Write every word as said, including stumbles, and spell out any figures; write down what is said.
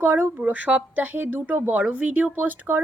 করো, সপ্তাহে দুটো বড় ভিডিও পোস্ট করো।